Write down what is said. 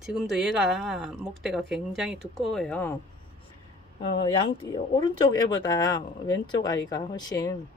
지금도 얘가 목대가 굉장히 두꺼워요. 오른쪽 애보다 왼쪽 아이가 훨씬.